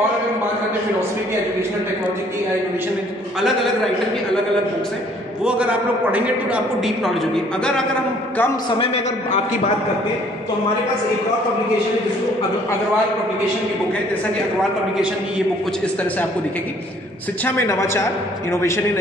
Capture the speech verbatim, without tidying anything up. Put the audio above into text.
और अगर हम बात करते हैं फिलोसफी की, एजुकेशनल टेक्नोलॉजी की या इनोवेशन, अलग अलग राइटर की अलग अलग बुक्स हैं, वो अगर आप लोग पढ़ेंगे तो आपको डीप नॉलेज होगी। अगर अगर हम कम समय में अगर आपकी बात करते हैं तो हमारे पास एक और पब्लिकेशन है जिसको अग्रवाल पब्लिकेशन की बुक है। जैसा कि अग्रवाल पब्लिकेशन की ये बुक कुछ इस तरह से आपको दिखेगी, शिक्षा में नवाचार, इनोवेशन इन।